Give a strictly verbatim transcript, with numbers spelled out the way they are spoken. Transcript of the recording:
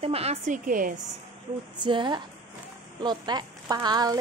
Tema asri, guys. Rujak lotek paling.